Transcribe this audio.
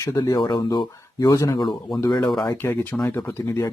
ಭವಿಷ್ಯದಲ್ಲಿ ಅವರ ಒಂದು ಯೋಜನೆಗಳು, ಒಂದು ವೇಳೆ ಅವರ ಆಯ್ಕೆಯಾಗಿ ಚುನಾಯಿತ ಪ್ರತಿನಿಧಿಯಾಗಿ.